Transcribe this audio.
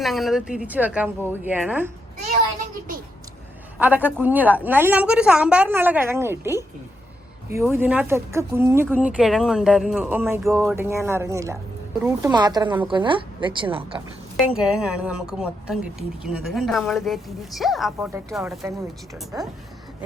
അങ്ങനെ അത് തിരിച്ചു വെക്കാൻ പോവുകയാണ്. അതൊക്കെ കുഞ്ഞതാ, എന്നാലും നമുക്കൊരു സാമ്പാറിനുള്ള കിഴങ്ങ് കിട്ടി. അയ്യോ, ഇതിനകത്തൊക്കെ കുഞ്ഞു കുഞ്ഞു കിഴങ്ങുണ്ടായിരുന്നു. ഓ my God, ഞാൻ അറിഞ്ഞില്ല. റൂട്ട് മാത്രം നമുക്കൊന്ന് വെച്ച് നോക്കാം. ഇത്രയും കിഴങ്ങാണ് നമുക്ക് മൊത്തം കിട്ടിയിരിക്കുന്നത്. കണ്ടോ, നമ്മളിതേ തിരിച്ച് ആ പൊട്ടറ്റോ അവിടെ തന്നെ വെച്ചിട്ടുണ്ട്.